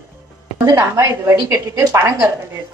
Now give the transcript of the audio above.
வந்து நம்ம இது வடிகட்டிட்டு பனங்கற்கண்டு.